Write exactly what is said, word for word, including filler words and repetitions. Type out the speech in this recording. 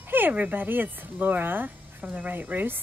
Hey everybody, it's Laura from The Right Roost.